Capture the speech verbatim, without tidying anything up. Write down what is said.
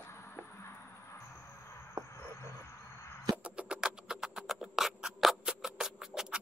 (no speech)